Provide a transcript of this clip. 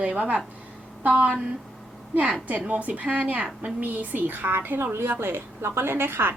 ยว่าแบบตอน เนี่ย7:15เนี่ยมันมี4คลาสให้เราเลือกเลย เราก็เล่นได้คลาส